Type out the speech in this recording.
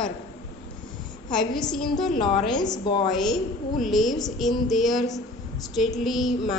Have you seen the Lawrence boy who lives in there, stately?